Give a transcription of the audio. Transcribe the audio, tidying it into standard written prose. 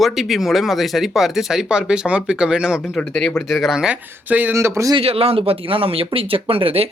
OTP மூலம் அதை சரிபார்த்து சரிபார்ப்பை சமர்ப்பிக்க வேண்டும் அப்படின்னு சொல்லிட்டு தெரியப்படுத்தியிருக்கிறாங்க. ஸோ இது இந்த ப்ரொசீஜர்லாம் வந்து பார்த்தீங்கன்னா நம்ம எப்படி செக் பண்ணுறது?